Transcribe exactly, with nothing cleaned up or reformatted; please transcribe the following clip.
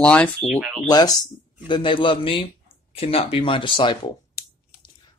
Life less than they love me cannot be my disciple.